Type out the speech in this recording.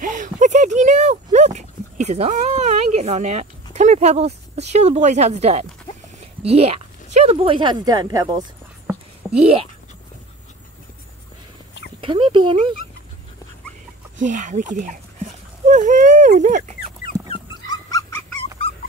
What's that, Dino? Look. He says, oh, I ain't getting on that. Come here, Pebbles. Let's show the boys how it's done. Yeah. Show the boys how it's done, Pebbles. Yeah. Come here, Bammy. Yeah, looky there. Woohoo, look.